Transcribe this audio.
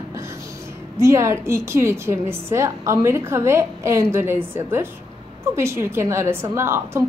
Diğer iki ülkemiz ise Amerika ve Endonezya'dır. Bu 5 ülkenin arasında altın